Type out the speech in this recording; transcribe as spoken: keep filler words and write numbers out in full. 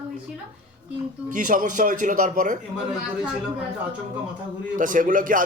হয়েছিল কিন্তু। কি সমস্যা হয়েছিল তারপরে? এমআরআই করেছিলাম, আমি আচমকা মাথা ঘুরিয়ে। তা সেগুলো কি?